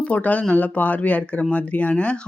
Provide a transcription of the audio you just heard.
போட்டாலும் நல்லா பார்வையா இருக்கிற மாதிரியான.